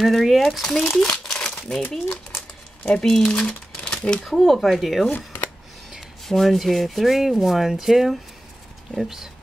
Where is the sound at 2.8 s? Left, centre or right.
Centre.